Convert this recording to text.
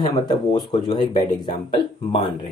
है, मतलब वो उसको जो है एक बैड एग्जाम्पल मान रहे।